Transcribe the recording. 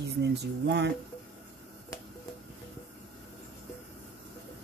Seasonings you want.